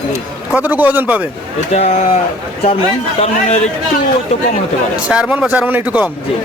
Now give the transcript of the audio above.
কতটুকু ওজন পাবে? এটা 4 মণ, 4 মণের একটু হয়তো কম হতে পারে। 4 মণ বা 4 মণ একটু কম। জি।